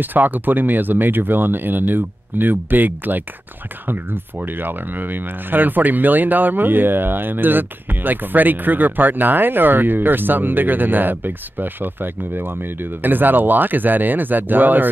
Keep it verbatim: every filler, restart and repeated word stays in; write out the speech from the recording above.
Talk of putting me as a major villain in a new, new big, like, like hundred forty dollar movie, man. one hundred forty million dollar movie? Yeah. And There's a, like Freddy Krueger Part nine or, or something movie, yeah, bigger than that? Big special effect movie. They want me to do the And is that a lock? Is that in? Is that done? Well, it's